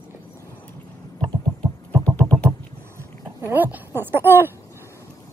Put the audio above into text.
Alright, that's put there.